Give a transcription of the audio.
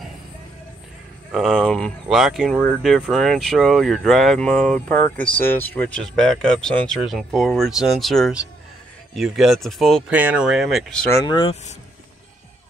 Locking rear differential, your drive mode, park assist, which is backup sensors and forward sensors. You've got the full panoramic sunroof.